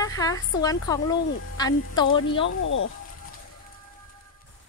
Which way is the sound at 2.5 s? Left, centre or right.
Left.